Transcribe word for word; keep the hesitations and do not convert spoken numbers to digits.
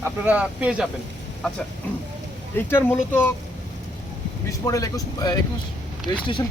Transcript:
আপনারা পেয়ে যাবেন। আচ্ছা, এইটার মূলত বিশ মডেল, একুশ একুশ রেজিস্ট্রেশন।